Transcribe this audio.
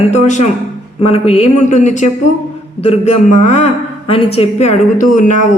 సంతోషం మనకు ఏముంటుంది చెప్పు దుర్గమ్మ అని చెప్పి అడుగుతూ ఉన్నావు.